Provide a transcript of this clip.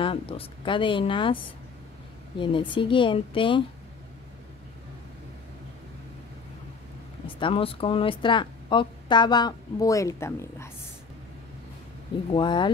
Dos cadenas y en el siguiente estamos con nuestra octava vuelta, amigas. Igual.